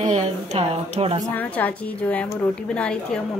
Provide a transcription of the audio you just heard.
था थोड़ा सा। यहाँ चाची जो है वो रोटी बना रही थी और।